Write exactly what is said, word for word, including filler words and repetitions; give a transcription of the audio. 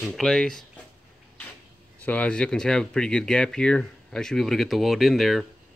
In place. So as you can see, I have a pretty good gap here. I should be able to get the weld in there.